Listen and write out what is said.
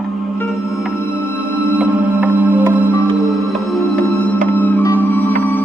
(no speech)